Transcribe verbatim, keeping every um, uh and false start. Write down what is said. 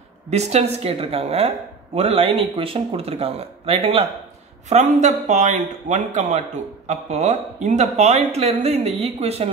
Distance கேட்டிருக்காங்க. ஒரு line equation கொடுத்துருக்காங்க, ரைட்டுங்களா? From the point one comma two. அப்போது இந்த பாயிண்ட்லேருந்து இந்த ஈக்குவேஷன்.